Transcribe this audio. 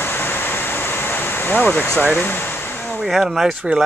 That was exciting. Well, we had a nice relax.